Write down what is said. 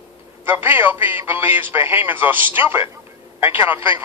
The PLP believes Bahamians are stupid and cannot think.